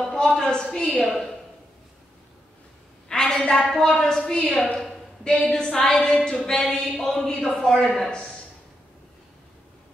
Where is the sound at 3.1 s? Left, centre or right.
Centre.